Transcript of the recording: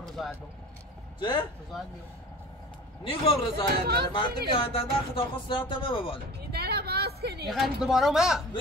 رضایت بو. چه؟ رضایت میو. نیگم رضایت نره. مردم یا اندن خدا خواست ساعت ما بباله. این در باز کنی. می‌خوایم دوباره ما.